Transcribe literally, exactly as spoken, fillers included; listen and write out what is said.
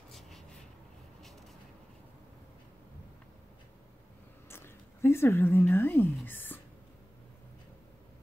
These are really nice.